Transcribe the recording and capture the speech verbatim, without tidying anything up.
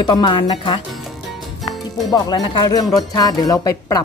ประมาณนะคะ พี่ปูบอกแล้วนะคะ เรื่องรสชาติเดี๋ยวเราไปปรับ